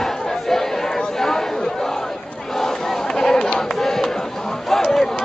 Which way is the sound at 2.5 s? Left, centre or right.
Centre.